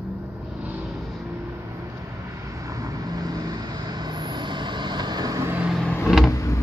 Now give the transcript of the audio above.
(no speech)